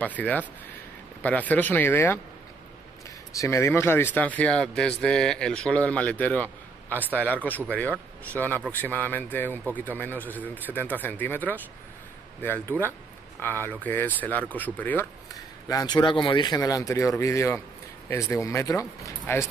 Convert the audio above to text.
Capacidad. Para haceros una idea, si medimos la distancia desde el suelo del maletero hasta el arco superior, son aproximadamente un poquito menos de 70 centímetros de altura a lo que es el arco superior. La anchura, como dije en el anterior vídeo, es de 1 metro. A